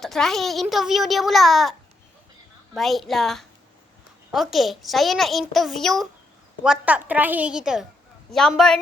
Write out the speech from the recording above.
Terakhir interview dia pula. Baiklah. Okey, saya nak interview watak terakhir kita. Yang.